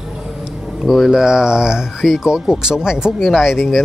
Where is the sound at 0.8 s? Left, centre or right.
Centre.